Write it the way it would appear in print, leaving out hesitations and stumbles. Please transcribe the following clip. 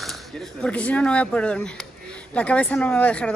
Porque si no, no voy a poder dormir. La cabeza no me va a dejar dormir.